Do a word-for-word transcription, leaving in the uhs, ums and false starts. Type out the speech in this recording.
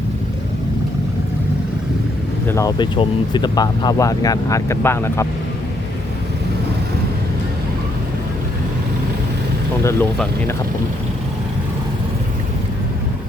เดี๋ยวเราไปชมศิลปะภาพวาดงานอาร์ตกันบ้างนะครับ ต้องเดินลงฝั่งนี้นะครับผม